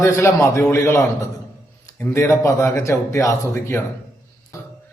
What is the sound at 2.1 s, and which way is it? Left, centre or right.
A man's voice, left.